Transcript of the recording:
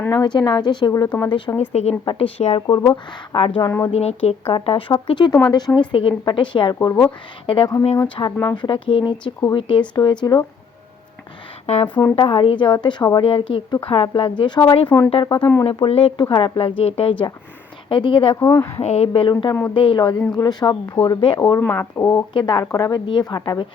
রান্না হয়েছে না হয়েছে সেগুলো তোমাদের সঙ্গে সেকেন্ড পার্টে শেয়ার করব। আর জন্মদিনে কেক কাটা সব কিছুই তোমাদের সঙ্গে সেকেন্ড পার্টে শেয়ার করব। এ দেখো আমি এখন ছাট মাংসটা খেয়ে নিচ্ছি, খুবই টেস্ট হয়েছিল। ফোনটা হারিয়ে যাওয়াতে সবারই আর কি একটু খারাপ লাগছে, সবারই ফোনটার কথা মনে পড়লে একটু খারাপ লাগছে, এটাই যা। এদিকে দেখো এই বেলুনটার মধ্যে এই লজেন্সগুলো সব ভরবে, ওর মা ওকে দাঁড় করাবে দিয়ে ফাটাবে।